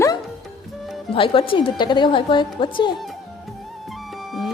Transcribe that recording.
ভয় করছে? ইঁদুরটাকে দেখে ভয় করছে?